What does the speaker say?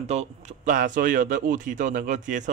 都啊，所有的物体都能够接受。